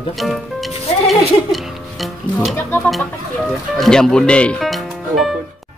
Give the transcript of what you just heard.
Ojak gak apa-apa kecil. Jambu Day.